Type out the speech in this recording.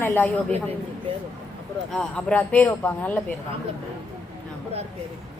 இல்லாஹி வபிஹம்தி. அப்ரார் பேர் வைப்பாங்க, நல்ல பேர் தான். ஆமாம்.